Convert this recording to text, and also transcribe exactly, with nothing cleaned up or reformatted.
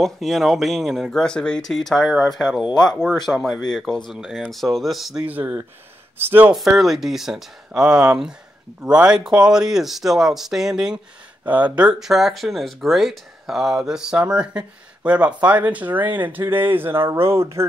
You know, being an aggressive A T tire, I've had a lot worse on my vehicles, and, and so this these are still fairly decent. Um, ride quality is still outstanding. Uh, dirt traction is great. Uh, this summer, we had about five inches of rain in two days, and our road turned